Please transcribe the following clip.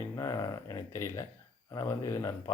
எனக்கு தெரியல. ஆனால் வந்து இது நான்.